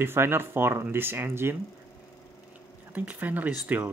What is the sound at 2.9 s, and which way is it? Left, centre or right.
Speech, centre.